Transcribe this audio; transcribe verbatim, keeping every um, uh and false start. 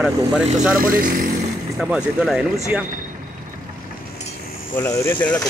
Para tumbar estos árboles, estamos haciendo la denuncia con la veeduría la